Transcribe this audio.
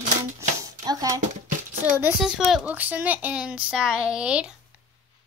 Okay, so this is what it looks in the inside.